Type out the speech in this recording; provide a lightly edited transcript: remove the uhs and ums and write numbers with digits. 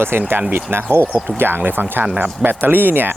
เปอร์เซ็นต์การบิดนะโอ้ครบทุกอย่างเลยฟังก์ชันนะครับ แบตเตอรี่เนี่ย